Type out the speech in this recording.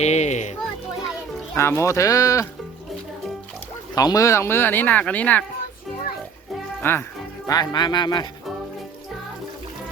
พ่อตัวใหญ่อย่างเดียว โมถือ สองมือสองมืออันนี้หนักอันนี้หนัก ช่วย อ่ะไปมามามา